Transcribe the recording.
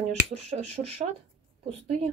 Они шуршат, пустые.